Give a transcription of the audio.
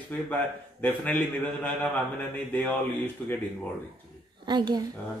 ହୁଏ ବା definitely Niranjan ଭାଇନା, ମାମି ନାନୀ, they all used to get involved actually.